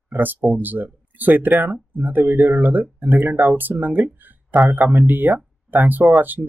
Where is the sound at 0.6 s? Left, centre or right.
Right.